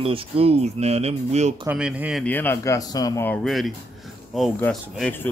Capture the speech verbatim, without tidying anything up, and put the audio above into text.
Little screws now, them will come in handy, and I got some already. Oh, got some extra.